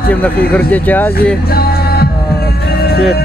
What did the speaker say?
Спортивных игр «Дети Азии». Тиигээд.